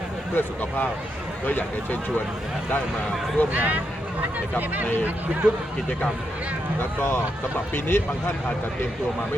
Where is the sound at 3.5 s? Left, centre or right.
Right.